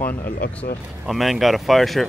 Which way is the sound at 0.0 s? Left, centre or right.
Left.